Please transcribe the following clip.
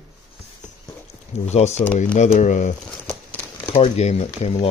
There was also another card game that came along.